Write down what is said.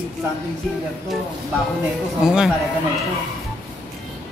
Something silver to. Baho na ito. Sobra talaga na ito.